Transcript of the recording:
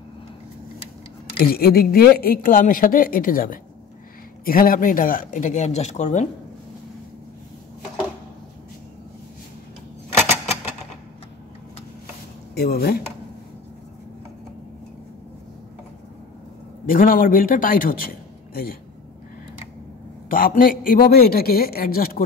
এই যে এদিক দিয়ে এই ক্লামের সাথে এটে যাবে। এখানে আপনি এটাকে অ্যাডজাস্ট করবেন। এভাবে দেখুন আমার বেল্টটা টাইট হচ্ছে, এই যে। তো আপনি এভাবে এটাকে অ্যাডজাস্ট করে।